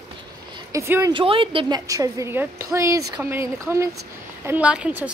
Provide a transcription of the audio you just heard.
If you enjoyed the Metro video, please comment in the comments and like and subscribe.